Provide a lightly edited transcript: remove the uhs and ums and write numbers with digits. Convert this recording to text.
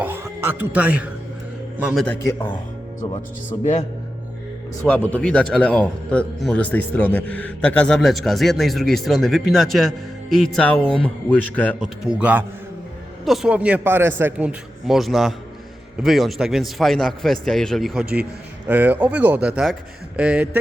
A tutaj mamy takie, o, zobaczcie sobie. Słabo to widać, ale o, to może z tej strony. Taka zawleczka z jednej, z drugiej strony wypinacie i całą łyżkę od pługa. Dosłownie parę sekund można wyjąć, tak więc fajna kwestia, jeżeli chodzi o wygodę, tak?